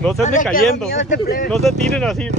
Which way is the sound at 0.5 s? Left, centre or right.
Left.